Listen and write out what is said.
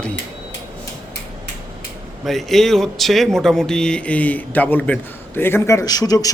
ভাই এই হচ্ছে মোটামুটি এই ডাবল বেড। তো এখানকার সুযোগ।